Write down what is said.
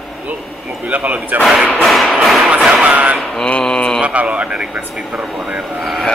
Lu mobilnya kalau dicapein pun masih aman. Cuma kalau ada request fitur boleh lah.